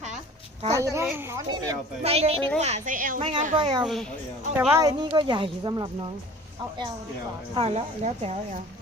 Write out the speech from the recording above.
คะ ขายได้ ไซส์นี้ดีกว่าไซส์ L ไม่งั้นก็ L เลยแต่ว่าไอ้นี่ก็ใหญ่สำหรับน้อง เอา L ดีกว่า แล้วแต่เอา L.